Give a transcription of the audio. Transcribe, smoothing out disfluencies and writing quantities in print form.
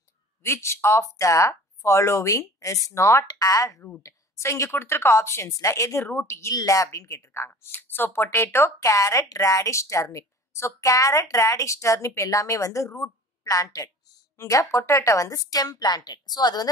Which of the following is not a root? So இங்கே கொடுத்துருக்க ஆப்ஷன்ஸில் எது ரூட் இல்லை அப்படின்னு கேட்டிருக்காங்க. So potato, carrot, radish, turnip. So carrot, radish, turnip எல்லாமே வந்து ரூட் பிளான்டட். இங்கே பொட்டேட்டோ வந்து stem planted. So அது வந்து